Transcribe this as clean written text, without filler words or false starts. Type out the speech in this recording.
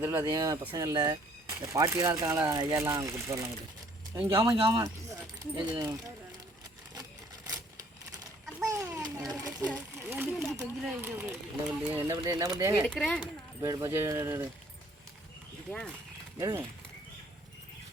தெருவில் அதையும் பசங்க இல்லை, இந்த பாட்டியெல்லாம் இருக்காங்களா, ஐயாலாம் கொடுத்துடலாம். இங்கே ஆமாம், இங்கே ஆமாம். என்ன பண்ணுறீங்க, என்ன பண்ணுறீங்க, என்ன பண்ணுறீங்க? எடுக்கிறேன். இப்போ எடு, எடு, எடு, எடு. எடுங்க.